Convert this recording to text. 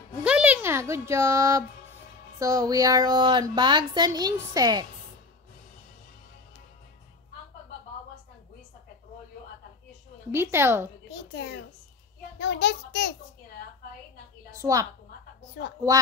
Ang galing ah. Good job. So, we are on bugs and insects. Ang pagbabawas ng buwis sa petrolyo at ang issue ng Beetle. Beetle. No, this. Swap. Swap.